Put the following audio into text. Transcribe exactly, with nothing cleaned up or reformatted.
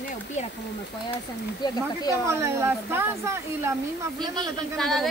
Viera cómo me fue a sentir que Más que como la, la panza y la misma flema le están cada vez.